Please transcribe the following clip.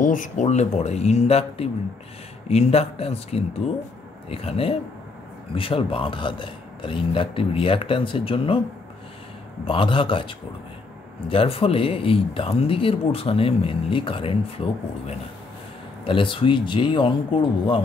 Close করলে পরে inductance কিন্তু এখানে বিশাল বাধা দেয়। তাহলে ইন্ডাকটিভ রিঅ্যাক্ট্যান্সের জন্য বাধা কাজ করবে, যার ফলে এই ডান দিকের পোর্শনে mainly current flow করবে না। তাহলে সুইচ যেই অন করব,